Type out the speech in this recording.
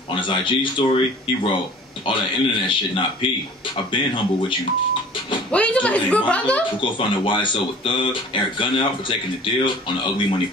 On his IG story, he wrote, "All that internet shit not P. I've been humble with you." What are you talking about, his real brother? Who co-founded YSL with Thug, aired Gunna out for taking the deal on the Ugly Money.